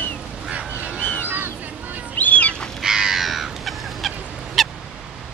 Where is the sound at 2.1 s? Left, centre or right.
Left.